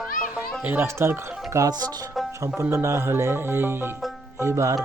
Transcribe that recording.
এই রাস্তার কাজ সম্পন্ন না হলে এবার।